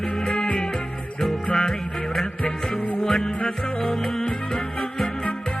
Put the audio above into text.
ดูคล้ายมีรักเป็นส่วนผสม